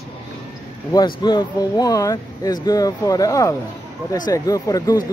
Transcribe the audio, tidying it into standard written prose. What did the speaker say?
What's good for one is good for the other. What they say, good for the goose,